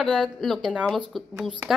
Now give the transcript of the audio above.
Verdad, lo que andábamos buscando.